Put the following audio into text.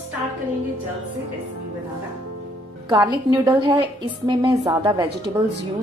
Start करेंगे जल्द से रेसिपी बनाना। गार्लिक नूडल है, इसमें मैं ज़्यादा वेजिटेबल्स यूज